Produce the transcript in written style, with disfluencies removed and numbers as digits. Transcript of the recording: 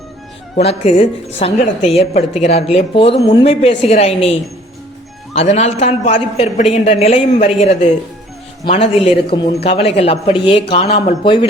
உனக்கு சங்கடத்தை ஏற்படுத்துகிறார்கள். எப்போதும் உண்மை பேசுகிறாய் நீ, அதனால் தான் பாதிப்பு ஏற்படுகின்ற நிலையும் வருகிறது. மனதில் இருக்கும் உன் கவலைகள் அப்படியே காணாமல் போய்விட.